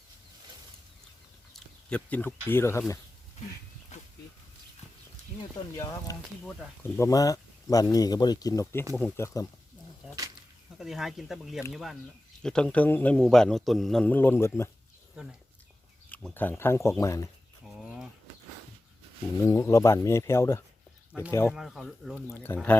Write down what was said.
เก็บกินทุกปีแล้วครับเนี่ย ทุกปี มีอยู่ต้นเดียวครับของพี่พุทธอ่ะ คนบ่มาบ้านนี้ก็บ่ได้กินดอกติบ่ฮู้จักซ้ำ จักมันก็สิหากินแต่บักเหลี่ยมอยู่บ้านเนาะ อยู่เทิงๆในหมู่บ้านว่าต้นนั้นมันหล่นเบิดไหม ต้นไหน มันข้างทางขอกมาเนี่ย อ๋อ หมู่หนึงเราบ้านมีไอ้แพ้วเด้อ มัน แถว มันเขาล้นเหมือน ข้างทาง